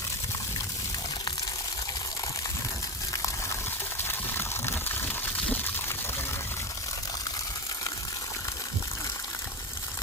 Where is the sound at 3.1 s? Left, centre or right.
Left.